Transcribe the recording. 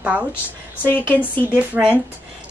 Pouch. So you can see different.